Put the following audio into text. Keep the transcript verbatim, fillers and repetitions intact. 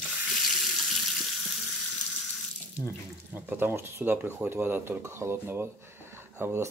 Угу. Вот потому что сюда приходит вода только холодная вода, а.